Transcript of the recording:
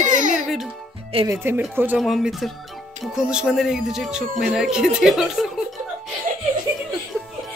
Emir verin. Evet, Emir kocaman bir tır. Bu konuşma nereye gidecek çok merak ediyorum.